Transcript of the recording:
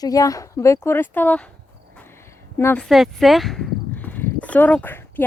Що я використала на все це 45.